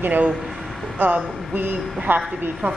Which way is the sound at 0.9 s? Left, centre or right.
Right.